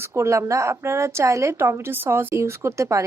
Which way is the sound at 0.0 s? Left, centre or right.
Right.